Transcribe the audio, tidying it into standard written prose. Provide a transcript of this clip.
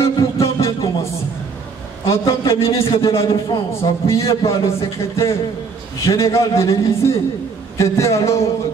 Pourtant bien commencé. En tant que ministre de la Défense, appuyé par le secrétaire général de l'Élysée, qui était alors